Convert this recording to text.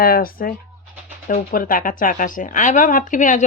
আছে তো উপরে তাকাচ্ছে আকাশে। আয় বা ভাত খেবি আজ।